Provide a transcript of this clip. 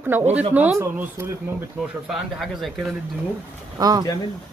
ركنه واوضه نوم. 5 ونص، أوضة نوم ب 12. فعندي حاجة زي كده LED نور. بتعمل.